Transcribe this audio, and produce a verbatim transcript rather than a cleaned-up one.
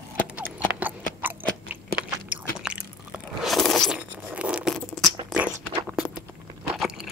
(no speech)